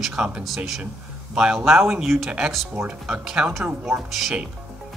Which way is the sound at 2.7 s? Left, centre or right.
Centre.